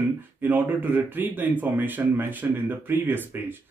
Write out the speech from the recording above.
in order to retrieve the information mentioned in the previous page.